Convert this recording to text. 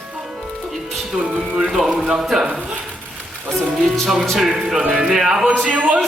이 피도 눈물도 없는 악당, 어서 네 정체를 드러내 내 아버지의 원.